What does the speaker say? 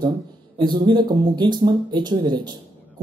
En su vida como un Kingsman hecho y derecho.